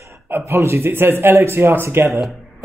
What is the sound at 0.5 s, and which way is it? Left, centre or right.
Speech, right.